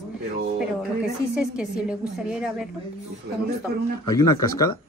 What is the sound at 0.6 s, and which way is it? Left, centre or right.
A woman's voice, centre.